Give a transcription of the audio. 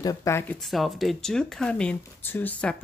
The bag itself, they do come in two separate.